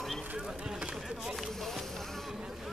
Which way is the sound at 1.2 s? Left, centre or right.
Centre.